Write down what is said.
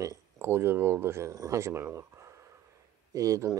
工場労働者、はい、しまな。